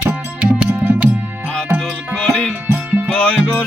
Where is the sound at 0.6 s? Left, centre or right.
Right.